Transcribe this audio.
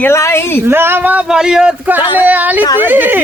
લાઈ. ના માં ભળ્યો તો કાલે આલી તી.